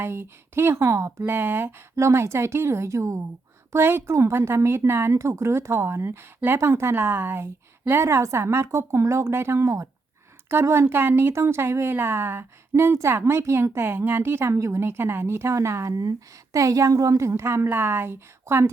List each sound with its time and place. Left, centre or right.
0.0 s speech: right
1.2 s speech: right
2.0 s speech: right
3.7 s speech: right